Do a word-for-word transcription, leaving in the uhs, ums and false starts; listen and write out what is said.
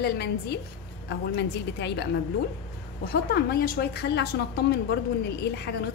المنديل اهو، المنديل بتاعي بقى مبلول، واحط على المية شوية خل عشان اطمن برضو ان الايه الحاجة.